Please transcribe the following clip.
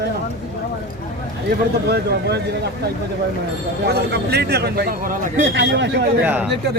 এরপরে তো বয়স দিলে রাস্তা। প্লেট দেখেন ভাই।